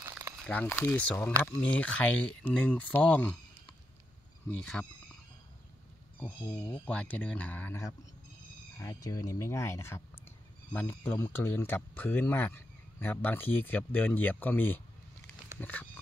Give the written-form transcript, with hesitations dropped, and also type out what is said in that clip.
รังที่สองครับมีไข่หนึ่งฟอง นี่ครับ โอ้โหกว่าจะเดินหานะครับ หาเจอนี่ไม่ง่ายนะครับ มันกลมกลืนกับพื้นมากนะครับ บางทีเกือบเดินเหยียบก็มี นะครับ